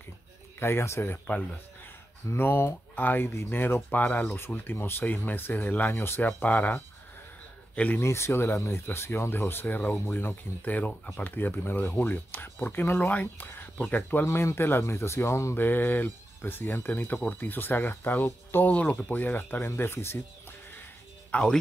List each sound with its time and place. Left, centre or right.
0.6 s speech: left; by 8.0 s centre
8.0 s speech: left
9.9 s speech: left
10.6 s speech: left
14.2 s speech: left
15.6 s speech: left
21.3 s speech: centre